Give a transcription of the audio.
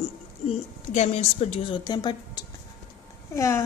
Gametes produce होते हैं, but.